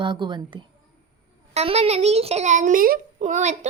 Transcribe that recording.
ಆಗುವಂತೆ. ಅಮ್ಮನ ರೀಲ್ಸ್ ಎಲ್ಲ ಆದಮೇಲೆ 30.